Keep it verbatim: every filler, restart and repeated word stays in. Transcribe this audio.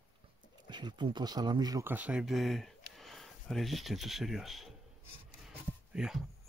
Și îl pun pe ăsta la mijloc ca să aibă rezistență serioasă. Ia.